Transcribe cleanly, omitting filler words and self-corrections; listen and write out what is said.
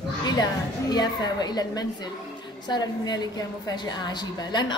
إلى يافا وإلى المنزل صارت هنالك مفاجأة عجيبة. لن.